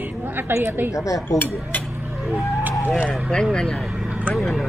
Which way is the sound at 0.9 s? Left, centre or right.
Left.